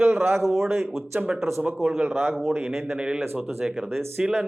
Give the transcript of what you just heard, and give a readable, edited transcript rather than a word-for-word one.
ராகுவோடு உச்சம் பெற்ற சுபக்கோள்கள் ராகுவோடு இணைந்த நிலையில சொத்து சேர்க்கிறது. சில